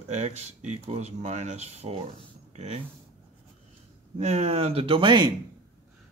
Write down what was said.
X equals minus 4, okay? Now, the domain.